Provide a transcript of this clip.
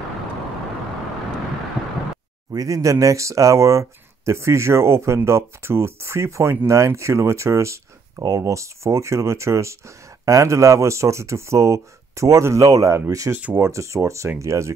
Within the next hour, the fissure opened up to 3.9 kilometers, almost 4 kilometers, and the lava started to flow toward the lowland, which is toward the Svartsengi, as you